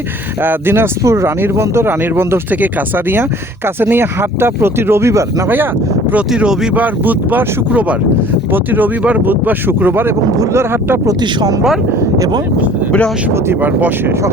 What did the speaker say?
দিনাজপুর রানীর বন্দর, রানীর বন্দর থেকে কাসানিয়া, কাসানিয়া হাটটা প্রতি রবিবার, না ভাইয়া, প্রতি রবিবার, বুধবার, শুক্রবার, প্রতি রবিবার, বুধবার, শুক্রবার এবং ভুল্লার হাটটা প্রতি সোমবার এবং বৃহস্পতিবার বসে।